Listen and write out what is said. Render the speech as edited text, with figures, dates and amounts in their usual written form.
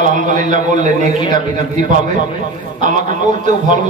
আলহামদুলিল্লাহ বললে নেকিটা বৃদ্ধি পাবে। আমাকে বলতেও ভালো।